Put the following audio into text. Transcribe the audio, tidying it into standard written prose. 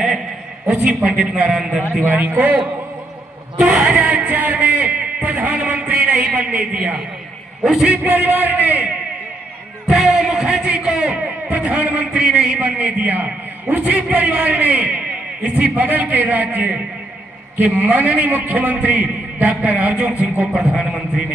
है, उसी पंडित नारायण दत्त तिवारी को 2004 में प्रधानमंत्री नहीं बनने दिया। उसी परिवार ने प्रणब मुखर्जी को प्रधानमंत्री नहीं बनने दिया। उसी परिवार ने इसी बगल के राज्य के माननीय मुख्यमंत्री डॉक्टर अर्जुन सिंह को प्रधानमंत्री।